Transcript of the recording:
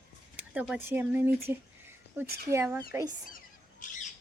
તો પછી એમને નીચે ઉચકી આવવા કહીશ.